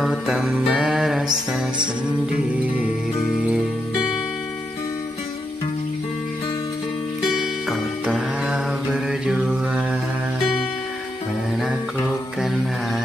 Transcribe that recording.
Tak merasa sendiri. Kau tak berjuang menaklukkan.